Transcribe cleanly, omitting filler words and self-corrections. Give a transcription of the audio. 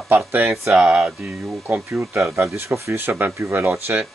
Partenza di un computer dal disco fisso è ben più veloce.